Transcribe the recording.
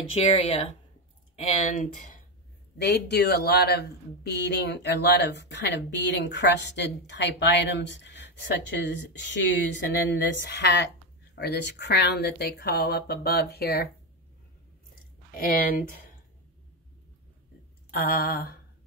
Nigeria, and they do a lot of beading, a lot of kind of bead encrusted type items, such as shoes, and then this hat or this crown that they call up above here. And